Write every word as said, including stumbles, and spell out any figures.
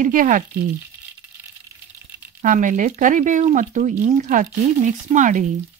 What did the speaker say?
ಜೀರಿಗೆ ಹಾಕಿ. ಆಮೇಲೆ ಕರಿಬೇವು ಮತ್ತು ಇಂಗ್ ಹಾಕಿ ಮಿಕ್ಸ್ ಮಾಡಿ.